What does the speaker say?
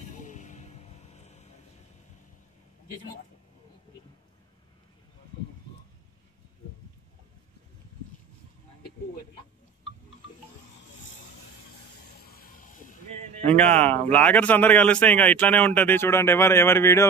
ఇంకా వ్లాగర్స్ అందరు కలిస్తే ఇంకా ఇట్లానే ఉంటది చూడండి. ఎవరి వీడియో.